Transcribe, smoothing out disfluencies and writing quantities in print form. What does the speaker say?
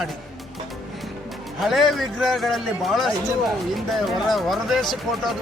ಹಳೆ ವಿಗ್ರಹಗಳಲ್ಲಿ ಬಹಳಷ್ಟು ಹಿಂದೆ ಹೊರದೇಶಕ್ಕೆ ಹೊರಟೋದು.